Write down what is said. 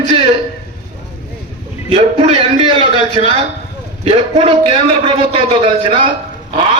నుంచి ఎప్పుడు ఎన్డీఏలో కలిసినా, ఎప్పుడు కేంద్ర ప్రభుత్వంతో కలిసినా.